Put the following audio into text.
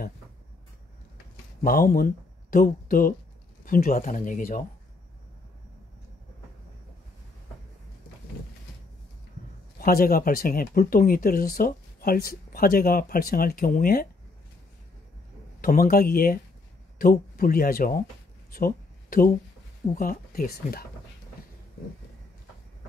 마음은 더욱더 분주하다는 얘기죠. 화재가 발생해 불똥이 떨어져서 화재가 발생할 경우에 도망가기에 더욱 불리하죠. 그래서 더욱 우가 되겠습니다.